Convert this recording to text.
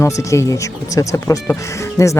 Носить яєчко. Це просто не знаю.